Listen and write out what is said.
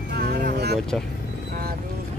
Ini bocah.